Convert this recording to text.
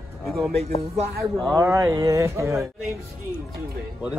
We're gonna make this viral. All right, yeah. My name's Scheme too, man. What is